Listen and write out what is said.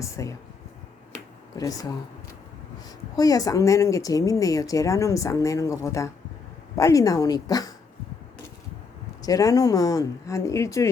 그래서 호야 쌍내는 게 재밌네요. 제라늄 쌍내는 것보다 빨리 나오니까. 제라늄은 한 일주일.